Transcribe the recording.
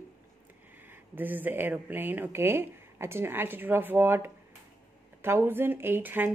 This is the aeroplane, okay, at an altitude of what? 1800.